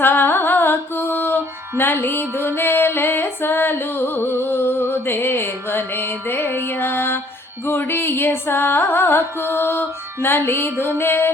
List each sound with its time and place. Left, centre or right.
0.0 s music: left